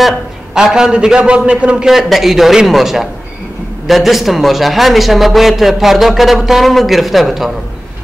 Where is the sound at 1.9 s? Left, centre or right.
Centre.